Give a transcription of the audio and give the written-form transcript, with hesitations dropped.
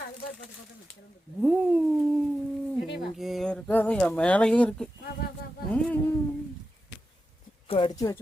இங்கே இருக்காது, என் மேலேயும் இருக்கு. அடிச்சு வச்சு.